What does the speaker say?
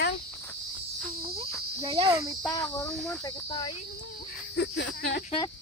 Ya vomitaba por un monte que estaba ahí.